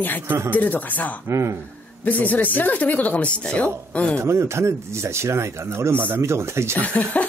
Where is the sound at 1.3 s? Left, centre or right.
Right.